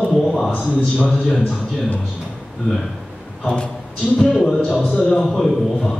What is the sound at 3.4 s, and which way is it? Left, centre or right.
Speech, left.